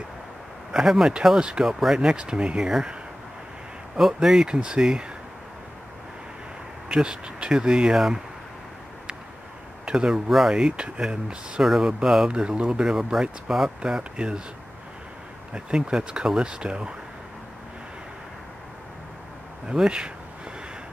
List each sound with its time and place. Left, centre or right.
0.7 s speech: centre
4.0 s speech: centre
4.5 s speech: right
6.9 s speech: right
9.8 s speech: centre
10.8 s speech: right
12.3 s speech: right
12.9 s speech: centre
15.5 s speech: right
19.7 s speech: right